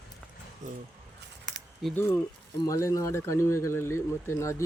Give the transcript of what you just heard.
ಇದು ಮಲೆನಾಡ ಕಣಿವೆಗಳಲ್ಲಿ ಮತ್ತು ನದಿ.